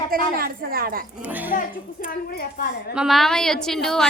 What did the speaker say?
మా మామయ్య వచ్చిండు.